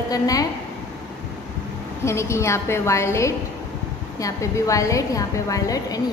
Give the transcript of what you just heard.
करना है, यानी कि यहाँ पे वायलेट, यहाँ पे भी वायलेट, यहाँ पे वायलेट एंड।